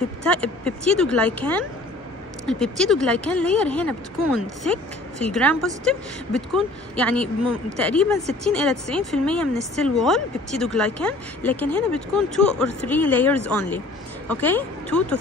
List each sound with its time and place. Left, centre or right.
0.3 s speech: centre